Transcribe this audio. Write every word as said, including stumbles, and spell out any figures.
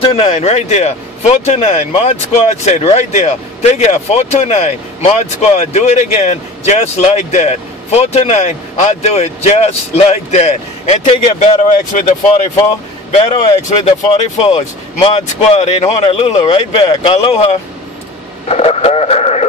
Two nine right there. Four two nine. Mod Squad said right there. Take it four two nine. Mod Squad, do it again, just like that. Four two nine. I do it just like that. And take it Battle Axe with the forty-four. Battle Axe with the forty-fours. Mod Squad in Honolulu, right back. Aloha.